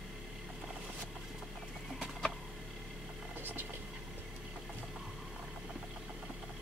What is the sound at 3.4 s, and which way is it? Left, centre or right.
Vehicle, right.